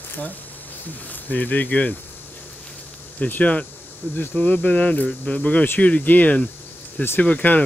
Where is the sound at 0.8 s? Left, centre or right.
Left.